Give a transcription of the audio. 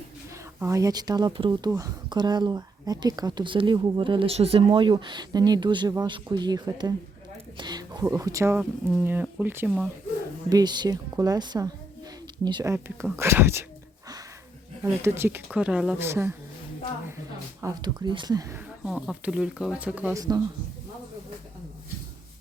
А я читала про ту Корелу Епіка, то взагалі говорили, що зимою на ній дуже важко їхати. Хоча Ультіма більші колеса, ніж Епіка. Коротше. Але тут тільки Корела все. Автокрісли. О, автолюлька, оце класно.